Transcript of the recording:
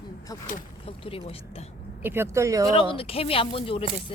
벽돌이 멋있다. 이 벽돌요. 여러분들 개미 안 본 지 오래됐어요.